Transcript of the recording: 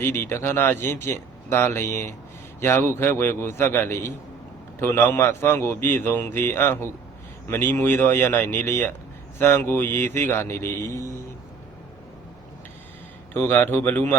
ကြီးသည် တခဏခြင်းဖြင့်သာလျှင် ရာဟုခဲဖွယ်ကို ဆက်ကပ်လေ၏။ ထိုနောက်မှ ဆွမ်းကိုပြည့်စုံစေအံ့ဟု မနီးမဝေးသောအရပ်၌ နေလျက် ဆန်ကိုရေဆေးကာနေလေ၏။ ထိုအခါ ထိုဘီလူမ